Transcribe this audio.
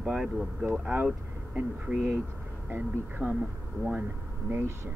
Bible of go out and create and become one nation.